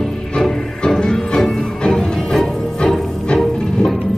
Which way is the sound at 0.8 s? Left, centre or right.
Centre.